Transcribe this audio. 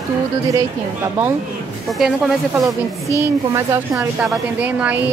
Tudo direitinho, tá bom? Porque no começo ele falou 25, mas eu acho que na hora ele tava atendendo, aí